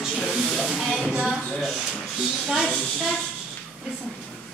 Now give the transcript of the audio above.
And Guys, guys, listen.